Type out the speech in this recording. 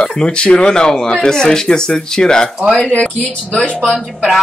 Não tirou, não. A pessoa esqueceu de tirar. Olha, kit, 2 panos de prato.